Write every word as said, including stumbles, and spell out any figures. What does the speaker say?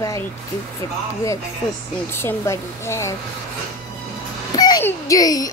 Somebody gets a breakfast and somebody has. Pinky.